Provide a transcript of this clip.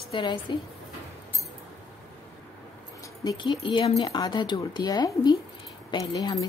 इस तरह से देखिए, ये हमने आधा जोड़ दिया है अभी। पहले हम